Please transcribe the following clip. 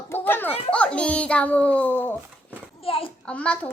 포켓몬. 리자모. 엄마.